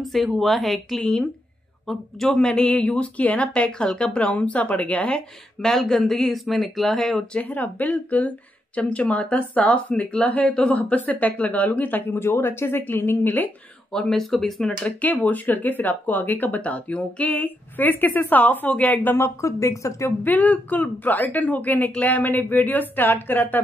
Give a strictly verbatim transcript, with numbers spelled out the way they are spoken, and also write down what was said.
से हुआ है क्लीन। और जो मैंने ये यूज किया है ना पैक, हल्का ब्राउन सा पड़ गया है, मैल गंदगी इसमें निकला है और चेहरा बिल्कुल चमचमाता साफ निकला है। तो वापस से पैक लगा लूंगी ताकि मुझे और अच्छे से क्लीनिंग मिले। और मैं इसको बीस मिनट रख के वॉश करके फिर आपको आगे का बताती हूँ। ओके, फेस कैसे साफ हो गया एकदम, आप खुद देख सकते हो, बिल्कुल ब्राइटन होके निकला है। मैंने वीडियो स्टार्ट करा था।